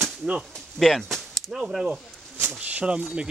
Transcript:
No. Bien. Náufrago. Yo me